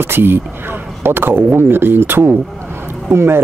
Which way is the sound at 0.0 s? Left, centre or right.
Right.